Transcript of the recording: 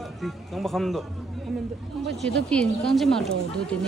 དེ་རྐང་པ་ཁམ་འདུག་རྐང་པ་ཇུ་ཏོ་ཕི་རྐང་རྗེན་མ་འགྲོ་འདུག་དེ་ནི།